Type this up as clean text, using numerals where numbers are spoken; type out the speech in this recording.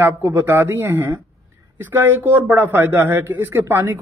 आपको बता दिए हैं। इसका एक और बड़ा फ़ायदा है कि इसके पानी।